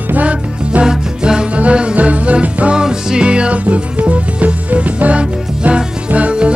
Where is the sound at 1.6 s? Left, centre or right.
Right.